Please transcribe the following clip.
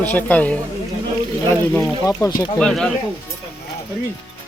શેકાય છે. લાલજી મામા પાપડ શેકાય.